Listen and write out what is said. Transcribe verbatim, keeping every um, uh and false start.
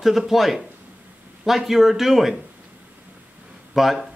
To the plate, like you are doing. But